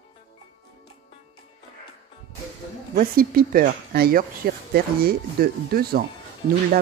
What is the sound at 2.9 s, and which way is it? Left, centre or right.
Speech, right.